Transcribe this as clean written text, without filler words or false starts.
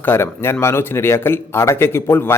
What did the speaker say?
നമസ്കാരം, ഞാൻ മനോജ് നെടിയാക്കൽ. അടയ്ക്കയ്ക്കിപ്പോൾ വൻ